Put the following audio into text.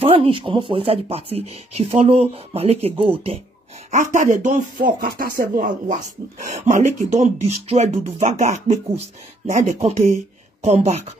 Vanish comot for inside the party. She follow Maleke go hotel. After they don fuck, after 7 hours, Maleke don destroy Duduvaga Akpekus. Now they come back.